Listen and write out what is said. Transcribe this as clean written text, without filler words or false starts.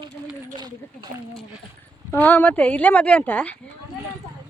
ಹಾಂ, ಮತ್ತೆ ಇಲ್ಲೇ ಮದುವೆ ಅಂತ.